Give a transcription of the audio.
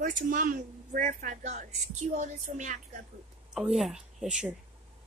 Where's your mama rare $5? Can you hold this for me? I have to go poop. Oh, yeah. Yeah, sure.